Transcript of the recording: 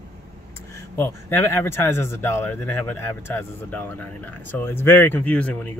Well, they have it advertised as $1, then they have it advertised as $1.99. So it's very confusing when you